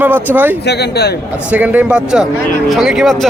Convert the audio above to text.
বাচ্চা ভাই? Second time. আচ্ছা, সেকেন্ড টাইম বাচ্চা, সঙ্গে কি বাচ্চা?